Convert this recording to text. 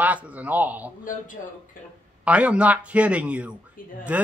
Glasses and all. No joke. I am not kidding you. He does.